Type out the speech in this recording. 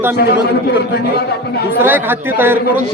आम्ही निमंत्रित करतोय की दुसरा एक हत्ती तयार करून.